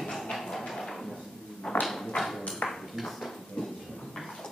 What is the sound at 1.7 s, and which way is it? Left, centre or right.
Dog, centre.